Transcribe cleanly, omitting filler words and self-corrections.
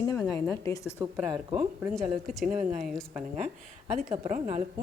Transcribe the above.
சின்ன வெங்காயம் தான் டேஸ்ட்டு சூப்பராக இருக்கும். முடிஞ்ச அளவுக்கு சின்ன வெங்காயம் யூஸ் பண்ணுங்கள். அதுக்கப்புறம் 4